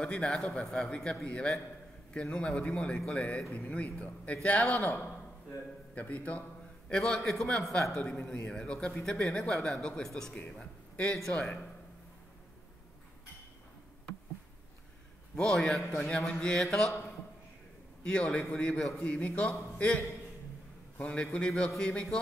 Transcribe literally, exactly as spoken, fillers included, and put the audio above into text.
Ordinato per farvi capire che il numero di molecole è diminuito. È chiaro o no? Sì. Capito? E, voi, e come hanno fatto a diminuire? Lo capite bene guardando questo schema. E cioè, voi, torniamo indietro, io ho l'equilibrio chimico e con l'equilibrio chimico